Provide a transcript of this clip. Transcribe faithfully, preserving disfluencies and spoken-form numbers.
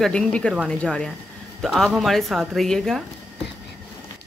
Cutting भी करवाने जा रहे हैं, तो आप हमारे साथ रहिएगा।